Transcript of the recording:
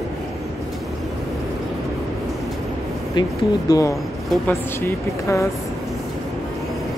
Tem tudo, ó. Roupas típicas.